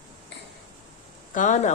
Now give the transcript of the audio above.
Khan.